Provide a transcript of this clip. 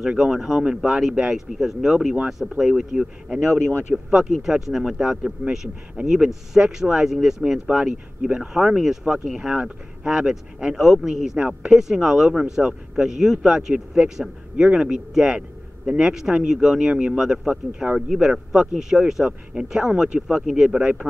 Are going home in body bags because nobody wants to play with you and nobody wants you fucking touching them without their permission. And you've been sexualizing this man's body. You've been harming his fucking habits, and openly he's now pissing all over himself because you thought you'd fix him. You're going to be dead. The next time you go near him, you motherfucking coward, you better fucking show yourself and tell him what you fucking did. But I promise.